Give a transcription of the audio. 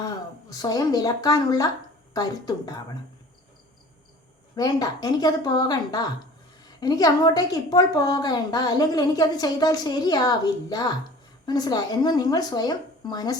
സ്വയം വിലക്കാനുള്ള കരുത്തുണ്ടാവണം. വേണ്ട, എനിക്കത് പോകണ്ട, എനിക്ക് അങ്ങോട്ടേക്ക് ഇപ്പോൾ പോകേണ്ട, അല്ലെങ്കിൽ എനിക്കത് ചെയ്താൽ ശരിയാവില്ല, മനസ്സിലായി എന്ന് നിങ്ങൾ സ്വയം മനസ്സ്.